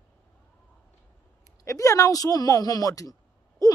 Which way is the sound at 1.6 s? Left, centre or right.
Left.